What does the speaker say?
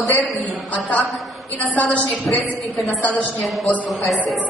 Moderniji atak i na sadašnjeg predsjednika i na sadašnje vodstvo HSS.